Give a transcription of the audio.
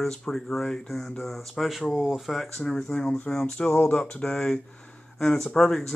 Is pretty great, and special effects and everything on the film still hold up today, and it's a perfect example.